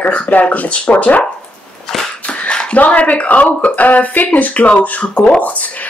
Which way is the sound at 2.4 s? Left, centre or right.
Left.